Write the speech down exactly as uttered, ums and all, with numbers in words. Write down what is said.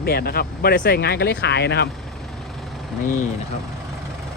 แดดนะครับบ่ได้ใส่งานก็เลยขายนะครับ นี่นะครับ